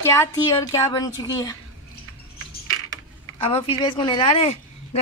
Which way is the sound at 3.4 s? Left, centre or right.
Centre.